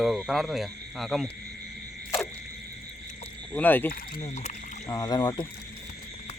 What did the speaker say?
కనబడుతుంది కదా. కమ్ము ఉన్నది అయితే. దాన్ని పట్టు.